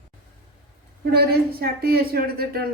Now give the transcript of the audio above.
ഇവിടെ ഒരു ചട്ടി വെച്ച് കൊടുത്തിട്ടുണ്ട്.